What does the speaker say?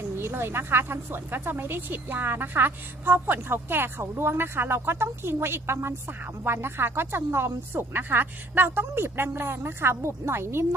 อย่างนี้เลยนะคะทางสวนก็จะไม่ได้ฉีดยานะคะ พอผลเขาแก่เขาร่วงนะคะ เราก็ต้องทิ้งไว้อีกประมาณ 3 วันนะคะ ก็จะงอมสุกนะคะ เราต้องบีบแรงๆนะคะ บุบหน่อยนิ่ม